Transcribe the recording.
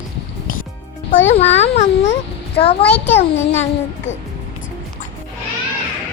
ഒരു മാമ വന്ന് ചോക്ലേറ്റ് തന്നു ഞങ്ങൾക്ക്.